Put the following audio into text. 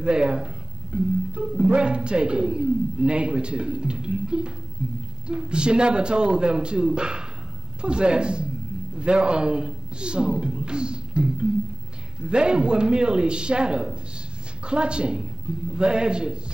Their breathtaking negritude. She never told them to possess their own souls. They were merely shadows clutching the edges.